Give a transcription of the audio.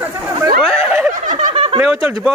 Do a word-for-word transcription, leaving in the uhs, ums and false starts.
Weh. Leo ucul jebol.